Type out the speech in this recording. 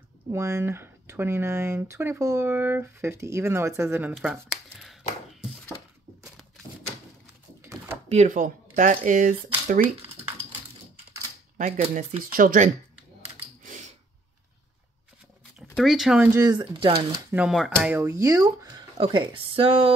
1, 29, 24, 50, even though it says it in the front. Beautiful. That is 3. My goodness, these children. 3 challenges done. No more IOU. Okay, so